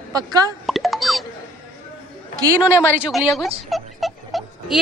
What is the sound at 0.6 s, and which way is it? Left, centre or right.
Plop, centre.